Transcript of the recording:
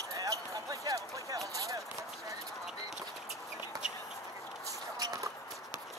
Hey, I'm playing cap. I'm playing cap. I'm playing cap.